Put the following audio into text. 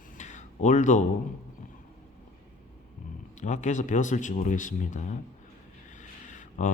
Although 학교에서 배웠을지 모르겠습니다.